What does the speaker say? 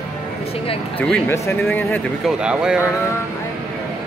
Machine Gun Kelly. Did we miss anything in here? Did we go that way or anything?